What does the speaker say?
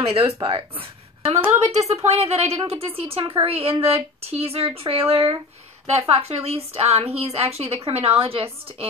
Me those parts. I'm a little bit disappointed that I didn't get to see Tim Curry in the teaser trailer that Fox released. He's actually the criminologist.